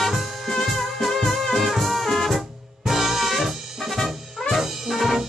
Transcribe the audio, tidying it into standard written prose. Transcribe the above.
(no speech)